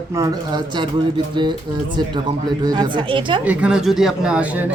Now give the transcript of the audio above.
আপনার 4 ভরির ভিতরে সেটটা কমপ্লিট হয়ে যাবে। আচ্ছা, এটা? এখানে যদি আপনি আসেন।